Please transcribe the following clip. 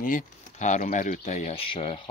Három erőteljes.